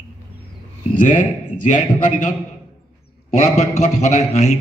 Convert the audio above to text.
যে জীয়াই থকা দিনত পৰাপক্ষত সদায় হাঁহি।